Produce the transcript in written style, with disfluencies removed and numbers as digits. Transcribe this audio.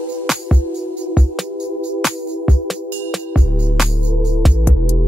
(no speech)